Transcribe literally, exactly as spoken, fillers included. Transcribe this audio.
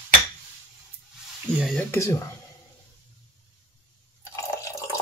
Y allá que se va.